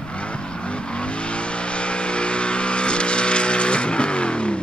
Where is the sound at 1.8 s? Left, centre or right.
Left.